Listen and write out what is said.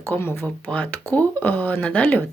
Такому випадку надалі.